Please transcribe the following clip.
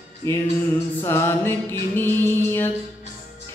इंसान की नीयत।